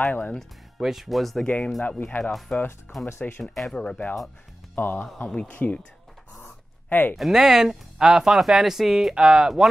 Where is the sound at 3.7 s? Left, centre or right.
Left.